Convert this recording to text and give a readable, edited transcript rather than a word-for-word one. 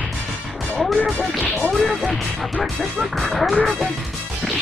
昇竜拳、昇竜拳、竜巻旋風、昇竜拳。